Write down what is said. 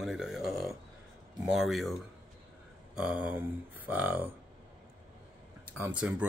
Wanted a Mario file. Tim.